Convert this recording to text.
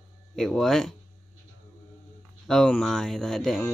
Wait, what? Oh my, that didn't